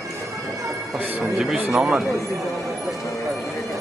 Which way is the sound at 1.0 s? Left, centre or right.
Right.